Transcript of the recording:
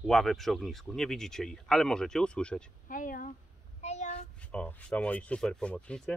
Ławę przy ognisku. Nie widzicie ich, ale możecie usłyszeć. Hejo. Hejo. O, to moi super pomocnicy.